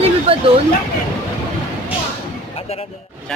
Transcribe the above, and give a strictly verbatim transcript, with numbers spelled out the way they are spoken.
Jollibee ba doon? Ah, tara, tara.